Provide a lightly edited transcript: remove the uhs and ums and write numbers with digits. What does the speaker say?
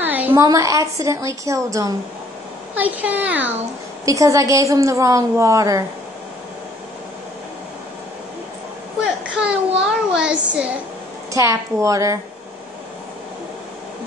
Mama accidentally killed him. Like how? Because I gave him the wrong water. What kind of water was it? Tap water.